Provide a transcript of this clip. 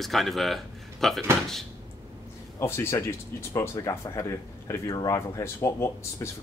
Was kind of a perfect match. Obviously, you said you'd spoke to the gaffer ahead of your arrival here. So what specifically